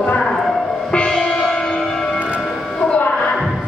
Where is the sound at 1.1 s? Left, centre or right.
Centre.